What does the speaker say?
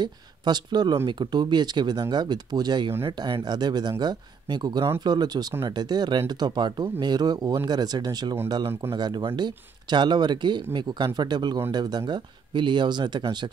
First ఫ్లోర్లో మీకు 2 BHK విధంగా with Pooja unit and అదేవిధంగా మీకు గ్రౌండ్ ఫ్లోర్లో చూసుకున్నట్టయితే రెంట్తో పాటు మీరు ఓన్గా రెసిడెన్షియల్గా ఉండాలనుకున్న కానివ్వండి, చాలా వరకు మీకు కంఫర్టబుల్గా ఉండే విధంగా వీళ్ళు ఈ హౌస్ని అయితే కన్స్ట్రక్ట్.